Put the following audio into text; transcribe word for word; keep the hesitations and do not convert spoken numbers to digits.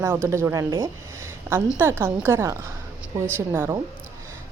అవుతుంటే చూడండి, అంత కంకర పోసి ఉన్నారు.